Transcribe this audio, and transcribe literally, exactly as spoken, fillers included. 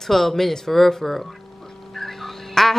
twelve minutes for real, for real. I